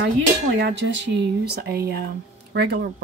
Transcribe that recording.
Now usually I just use a regular